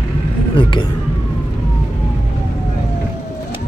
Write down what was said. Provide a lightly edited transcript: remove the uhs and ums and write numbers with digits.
Okay.